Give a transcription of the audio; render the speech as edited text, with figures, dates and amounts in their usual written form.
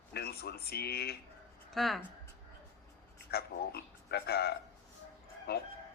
104 ค่ะ ครับผม แล้วก็ 6